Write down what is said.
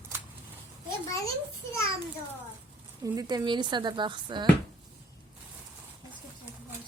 Ya benim silahımdı o. İndi də Melisa da baxsın.